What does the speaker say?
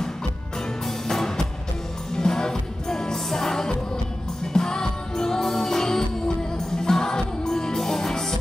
Every place I go, I know you will follow me. And